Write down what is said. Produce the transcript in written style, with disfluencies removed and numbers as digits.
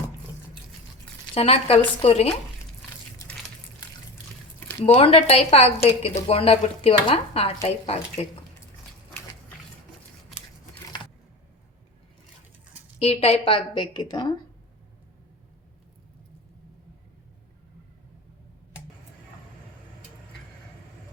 ಚೆನ್ನಾಗಿ ಕಲಿಸ್ಕೊರಿ. ಬೋಂಡ ಟೈಪ್ ಆಗಬೇಕಿದು, ಬೋಂಡ ಬಿಡ್ತೀವಲ್ಲ ಆ ಟೈಪ್ ಆಗಬೇಕು. ಈ ಟೈಪ್ ಆಗಬೇಕಿದು.